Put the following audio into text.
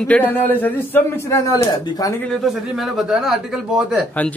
रहने वाले सर जी, सब मिक्स रहने वाले हैं। दिखाने के लिए तो सर जी मैंने बताया ना आर्टिकल बहुत है। हाँ जी।